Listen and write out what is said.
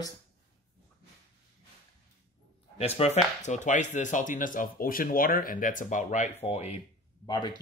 That's perfect. So twice the saltiness of ocean water, and that's about right for a barbecue.